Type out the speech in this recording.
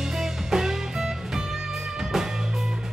(no speech)